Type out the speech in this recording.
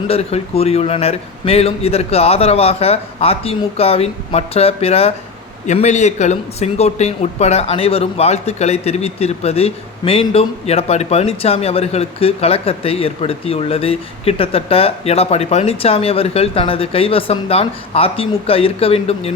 தொண்டர்கள் கூறியுள்ளனர். மேலும் இதற்கு ஆதரவாக அதிமுகவின் மற்ற பிற எம்எல்ஏக்களும் செங்கோட்டையன் உட்பட அனைவரும் வாழ்த்துக்களை தெரிவித்திருப்பது மீண்டும் எடப்பாடி பழனிசாமி அவர்களுக்கு கலக்கத்தை ஏற்படுத்தியுள்ளது. கிட்டத்தட்ட எடப்பாடி பழனிசாமி அவர்கள் தனது கைவசம்தான் அதிமுக இருக்க வேண்டும்.